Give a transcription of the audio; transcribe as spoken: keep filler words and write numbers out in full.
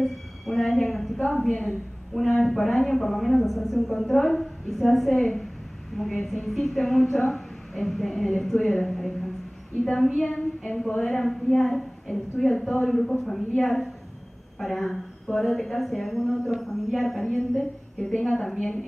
Una vez diagnosticados, vienen una vez por año por lo menos a hacerse un control y se hace, como que se insiste mucho este, en el estudio de las parejas. Y también en poder ampliar el estudio de todo el grupo familiar para poder detectar si hay algún otro familiar, pariente, que tenga también.